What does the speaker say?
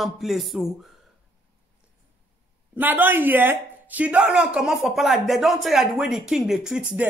Place o. Na don hear, she don run comot for palace. Dem don tell her the way the king dey treat them.